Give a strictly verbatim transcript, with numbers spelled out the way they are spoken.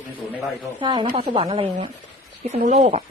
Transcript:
เป็นศูนย์ไม่ไล่โชค ใช่นครสวรรค์อะไรอย่างเงี้ยพิษณุโลกอ่ะ